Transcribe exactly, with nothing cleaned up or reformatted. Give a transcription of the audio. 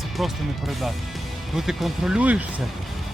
Це просто не передати. Коли ти контролюєш це,